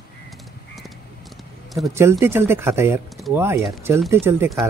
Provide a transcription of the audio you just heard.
देखो चलते चलते खाता है यार, वाह यार, चलते चलते खा।